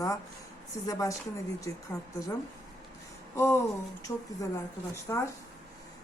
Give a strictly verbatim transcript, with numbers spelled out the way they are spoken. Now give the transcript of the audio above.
Size başka ne diyecek kartlarım? Oo, çok güzel arkadaşlar.